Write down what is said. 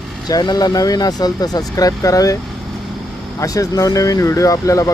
चॅनलला नवीन असेल तर सबस्क्राईब करावे. असेच नवनवीन व्हिडिओ आपल्याला.